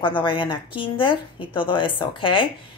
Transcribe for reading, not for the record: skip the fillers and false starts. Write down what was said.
Cuando vayan a kinder y todo eso, ¿ok?